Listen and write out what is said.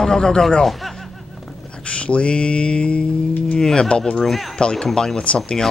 Go, go, go, go, go. Actually, yeah, bubble room. Probably combined with something else.